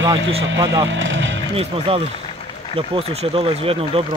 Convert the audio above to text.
Dan kiša pada, mi smo znali da Posušje dolazi u jednom dobrom